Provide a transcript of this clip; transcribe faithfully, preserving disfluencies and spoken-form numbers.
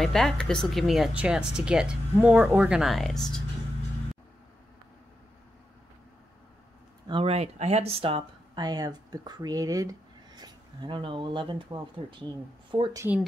Right back. This will give me a chance to get more organized. All right, I had to stop. I have created, I don't know, eleven, twelve, thirteen, fourteen.